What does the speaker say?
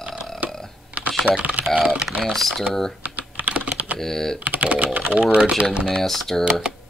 Check out master, git pull origin master.